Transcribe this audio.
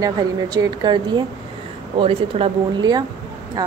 अब हरी मिर्ची ऐड कर दी है और इसे थोड़ा भून लिया।